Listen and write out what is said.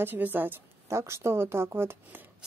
Вязать. Так что вот так вот.